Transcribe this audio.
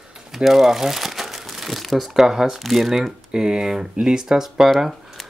De abajo, estas cajas vienen listas para